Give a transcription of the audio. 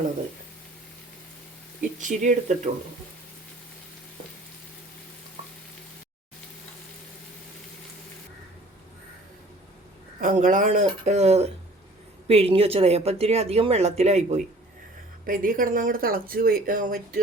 ഇച്ചിരി എടുത്തിട്ടുള്ളൂ. അങ്കളാണ് പിഴിഞ്ഞു വെച്ചത്. അപ്പം ഇത്തിരി അധികം വെള്ളത്തിലായിപ്പോയി. അപ്പം ഇതിൽ കിടന്ന് അങ്ങോട്ട് തിളച്ച് വറ്റുക.